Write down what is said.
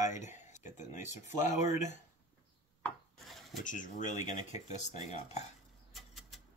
Get that nice and floured, which is really gonna kick this thing up.